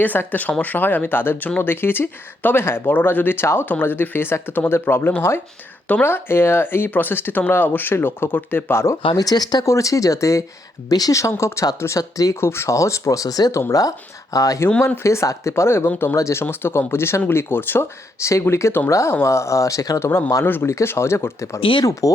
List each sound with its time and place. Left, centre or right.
0.0 s speech: left
9.1 s speech: left
10.8 s speech: left
11.9 s speech: left
12.4 s speech: left
15.0 s speech: left
18.2 s speech: left
18.9 s speech: left
20.0 s speech: left
20.7 s speech: left